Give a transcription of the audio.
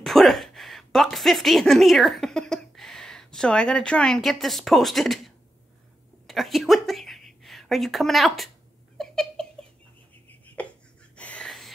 Put $1.50 in the meter. So I gotta try and get this posted. Are you in there? Are you coming out?